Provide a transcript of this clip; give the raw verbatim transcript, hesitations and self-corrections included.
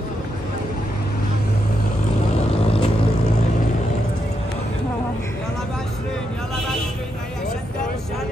يلا بعشرين، يلا بعشرين.